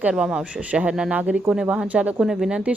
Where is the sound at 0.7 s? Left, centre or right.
Right.